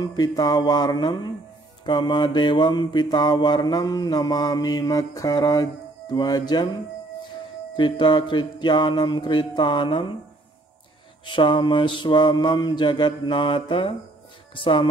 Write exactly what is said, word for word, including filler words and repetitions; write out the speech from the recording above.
Pitawarnam Kamadewam Pitawarnam Namami Makharadwajam Krita Krityanam Kritanam Shamaswamam Jagatnatha.